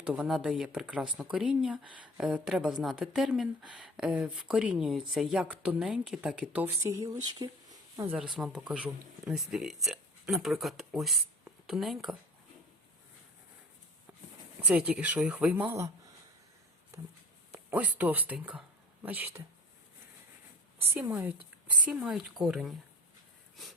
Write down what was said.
То вона дає прекрасно коріння, треба знати термін. Вкорінюються як тоненькі, так і товсті гілочки. Ну, зараз вам покажу. Ось дивіться, наприклад, ось тоненька. Це я тільки що їх виймала. Там, ось товстенька. Бачите? Всі мають корені.